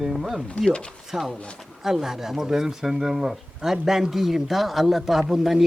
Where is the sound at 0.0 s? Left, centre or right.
Centre.